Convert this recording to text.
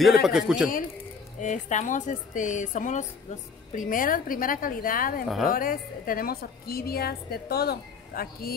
Dígale para que escuchen. Estamos, somos los primera calidad en flores, tenemos orquídeas, de todo. Aquí.